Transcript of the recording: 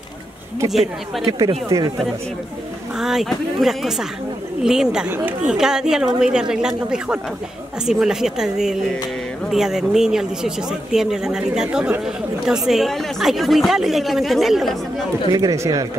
¿Qué espera usted de esta plaza? Ay, puras cosas lindas. Y cada día lo vamos a ir arreglando mejor, pues. Hacemos la fiesta del Día del Niño, el 18 de septiembre, la Navidad, todo. Entonces hay que cuidarlo y hay que mantenerlo. ¿Qué le quiere decir al alcalde?